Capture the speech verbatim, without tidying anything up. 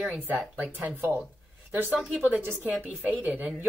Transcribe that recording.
That like tenfold. There's some Is it people that just true can't be faded, and